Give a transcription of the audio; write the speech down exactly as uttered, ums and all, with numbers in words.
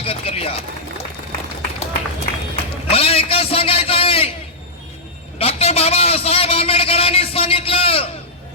स्वागत करूया. मला एकच सांगायचं आहे, डॉक्टर बाबासाहेब आंबेडकरांनी सांगितलं.